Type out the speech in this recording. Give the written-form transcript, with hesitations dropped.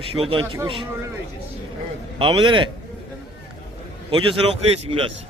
Yoldan çıkmış. Ahmet Ere. Hoca sana okuyorsun biraz.